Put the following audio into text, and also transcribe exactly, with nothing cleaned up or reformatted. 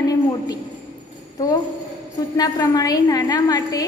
અને મોટી. તો સૂચના પ્રમાણે નાના માટે.